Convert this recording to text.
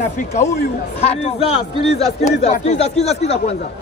Nafika huyu Sikiliza, sikiliza, sikiliza, sikiliza, sikiliza, sikiliza kwanza.